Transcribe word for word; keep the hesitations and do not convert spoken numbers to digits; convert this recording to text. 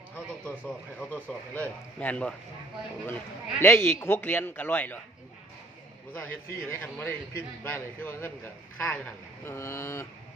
เขาต้องตรวจสอบให้เขาตรวจสอบให้เลย แม่นบ่โอ้นี่เหลืออีกหกเหรียญก็ร้อยแล้ว บ่สร้างเฮ็ดฟรีได้คันบ่ได้พิมพ์มาเลยคือว่าเงินก็ค่าอยู่หั่นล่ะ เออ